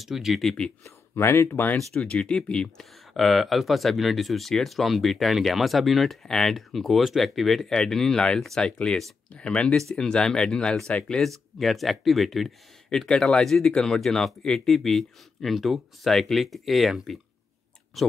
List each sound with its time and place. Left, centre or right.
0.0 s speech: centre
0.8 s speech: left
2.0 s speech: centre
2.8 s speech: centre
9.7 s speech: centre